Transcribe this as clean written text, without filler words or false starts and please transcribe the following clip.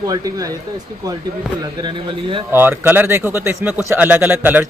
Quality में आ जाता है, इसकी क्वालिटी बिल्कुल अलग रहने वाली है। और कलर देखोगे तो इसमें कुछ अलग अलग कलर।